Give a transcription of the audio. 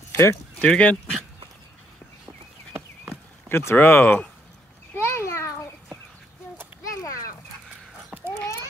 Here, do it again. Good throw. Spin out. Spin out.